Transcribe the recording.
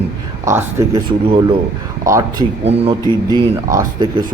আজ থেকে শুরু হলো। আর্থিক উন্নতির দিন আজ থেকে।